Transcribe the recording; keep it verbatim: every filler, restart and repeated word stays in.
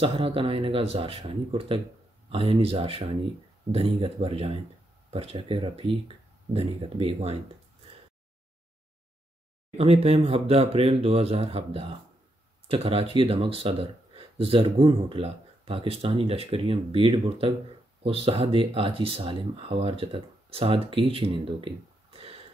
سہرا کنائینگا زہرشانی کرتگ۔ آیانی زہرشانی دنیگت برجاہ انت، پرچا کہ رفیق دنیگت بیگواہ انت۔ ہمے پیم ہبدہ اپریل دو ہزار ہبدہ چہ کراچی دمگ صدر زرگون ہوٹلا پاکستانی لشکریاں بیڑ برتگ و سعد آجی سالم آوار جتگ۔ سعد کیچ نندوک انت۔